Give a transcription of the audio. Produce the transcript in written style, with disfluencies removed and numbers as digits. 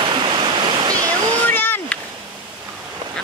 Tiburón.